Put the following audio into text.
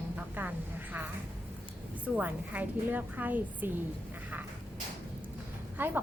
แล้วกันนะคะ ส่วนใครที่เลือกไพ่ C นะคะ ไพ่บอก